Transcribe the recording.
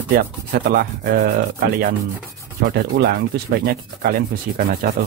Setelah kalian solder ulang itu sebaiknya kalian bersihkan aja atau